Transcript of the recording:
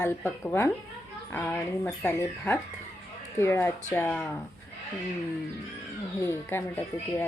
लाल पकवान आणि मसाले भात, तिळाच्या हे काय म्हणतात ते, तिळा.